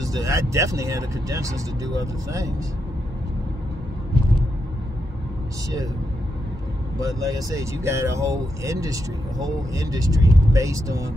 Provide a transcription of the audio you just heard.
I definitely had the credentials to do other things. Shoot. But like I said, you got a whole industry based on